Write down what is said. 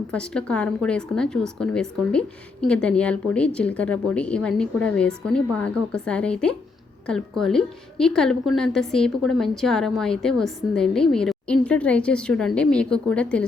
ఫస్ట్లో కారం కూడా వేసుకున్నా చూసుకొని వేసుకోండి. ఇంకా ధనియాల పొడి, జీలకర్ర పొడి ఇవన్నీ కూడా వేసుకొని బాగా ఒకసారి అయితే కలుపుకోవాలి. ఈ కలుపుకున్నంతసేపు కూడా మంచి ఆరోమా అయితే వస్తుందండి. మీరు ఇంట్లో ట్రై చేసి చూడండి, మీకు కూడా తెలుసు.